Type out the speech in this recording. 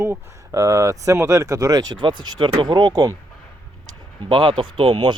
Це моделька, до речі, 24-го року. Багато хто може.